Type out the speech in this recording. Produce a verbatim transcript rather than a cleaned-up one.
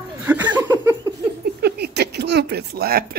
You take a little bit laughing.